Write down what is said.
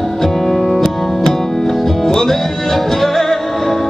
Вони.